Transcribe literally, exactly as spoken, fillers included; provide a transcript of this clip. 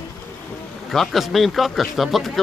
Kakas mean kakas, tāpat kā.